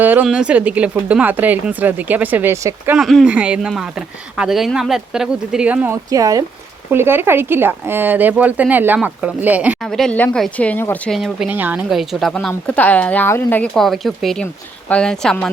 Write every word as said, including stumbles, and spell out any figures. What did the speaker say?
വേറൊന്നും ശ്രദ്ധിക്കില്ല, ഫുഡ് മാത്രമായിരിക്കും ശ്രദ്ധിക്കുക. പക്ഷെ വിശക്കണം എന്ന് മാത്രം. അത് കഴിഞ്ഞ് നമ്മൾ എത്ര കുത്തിത്തിരിക്കാൻ നോക്കിയാലും പുള്ളിക്കാർ കഴിക്കില്ല. അതേപോലെ തന്നെ എല്ലാ മക്കളും അല്ലേ. അവരെല്ലാം കഴിച്ചു കഴിഞ്ഞ് കുറച്ച് കഴിഞ്ഞപ്പോൾ പിന്നെ ഞാനും കഴിച്ചു കേട്ടോ. അപ്പം നമുക്ക് രാവിലെ ഉണ്ടാക്കിയ കോവയ്ക്ക് ഉപ്പേരിയും അതുപോലെ ചമ്മന്തി.